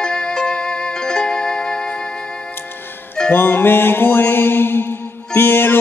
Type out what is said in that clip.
黄玫瑰，别。